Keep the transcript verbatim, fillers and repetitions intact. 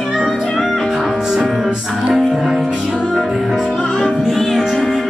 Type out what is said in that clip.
House music. I like you. Dance music.